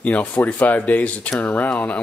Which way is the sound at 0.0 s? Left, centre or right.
Left.